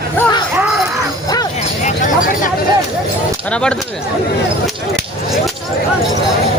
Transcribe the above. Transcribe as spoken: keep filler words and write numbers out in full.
కనబడుతుంది.